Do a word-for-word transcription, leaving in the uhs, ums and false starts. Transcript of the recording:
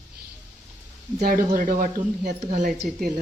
जाडं भरडं वाटून ह्यात घालायचे तेल.